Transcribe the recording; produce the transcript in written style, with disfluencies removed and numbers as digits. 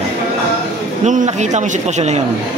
Nung nakita mo yung sitwasyon na yun,